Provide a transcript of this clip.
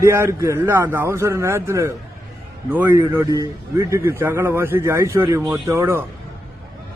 அடியாருக்கு எல்லாம் அந்த அவசர நேரத்தில் நோய் நொடி, வீட்டுக்கு சகல வசதி ஐஸ்வர்யமத்தோட.